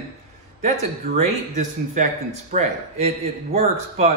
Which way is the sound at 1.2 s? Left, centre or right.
Right.